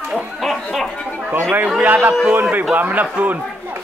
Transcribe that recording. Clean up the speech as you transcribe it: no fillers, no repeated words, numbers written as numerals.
Komw ngehi wiahda Pohnpei, pwe mine Pohnpei.